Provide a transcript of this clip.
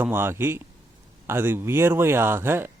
ஆகி அது வியர்வையாக.